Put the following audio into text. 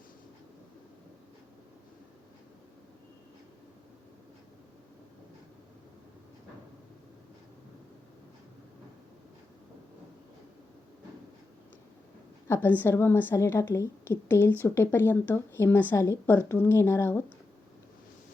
आपण सर्व मसाले टाकले की तेल सुटेपर्यंत हे मसाले परतून घेणार आहोत.